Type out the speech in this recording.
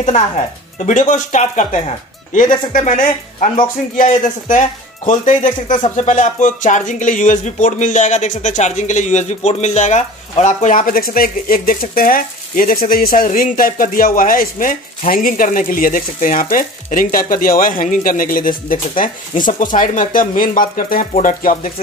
कितना है। तो वीडियो को स्टार्ट करते हैं। ये देख सकते हैं मैंने अनबॉक्सिंग किया, ये देख सकते हैं खोलते ही देख सकते हैं सबसे पहले आपको एक चार्जिंग के लिए यूएसबी पोर्ट मिल जाएगा। देख सकते हैं चार्जिंग के लिए यूएसबी पोर्ट मिल जाएगा। और आपको यहाँ पे देख सकते हैं एक देख सकते हैं, ये देख सकते हैं ये शायद रिंग टाइप का दिया हुआ है इसमें हैंगिंग करने के लिए। देख सकते हैं यहाँ पे रिंग टाइप का दिया हुआ है हैंगिंग करने के लिए, देख सकते हैं। इन सबको साइड में रखते हैं। मेन बात करते हैं प्रोडक्ट की। आप देख सकते